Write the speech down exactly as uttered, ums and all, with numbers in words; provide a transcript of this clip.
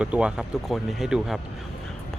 ตัวครับทุกคนนี่ให้ดูครับ